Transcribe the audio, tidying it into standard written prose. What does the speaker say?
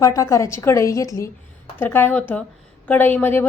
पाट आकाराची कढई घेतली तर काय होतं, कढईमध्ये.